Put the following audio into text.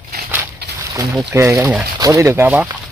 Cũng ok cả nhà. Ủa đi được nào bác?